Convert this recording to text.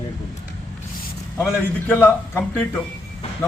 ಆಮೇಲೆ ಇದಕ್ಕೆಲ್ಲ ಕಂಪ್ಲೀಟು.